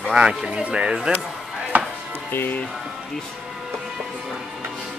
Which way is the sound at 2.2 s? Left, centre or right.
Left.